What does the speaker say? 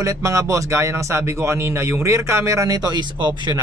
Ulit mga boss, gaya ng sabi ko kanina, yung rear camera nito is optional.